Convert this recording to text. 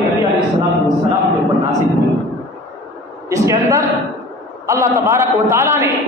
नबी अलैहिस्सलाम के ऊपर नाज़िल हुई। इसके अंदर अल्लाह तबारक व तआला ने।